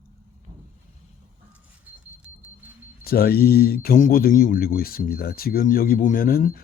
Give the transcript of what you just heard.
자, 이 경고등이 울리고 있습니다. 지금 여기 보면은